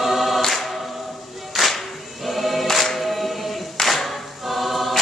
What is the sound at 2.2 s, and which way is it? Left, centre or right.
Choir, centre.